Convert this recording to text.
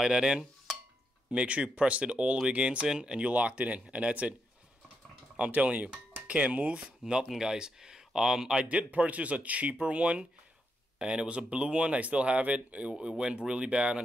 That in. Make sure you pressed it all the way against in and you locked it in, and that's it. I'm telling you, can't move, nothing, guys. I did purchase a cheaper one, and it was a blue one. I still have it. It went really bad.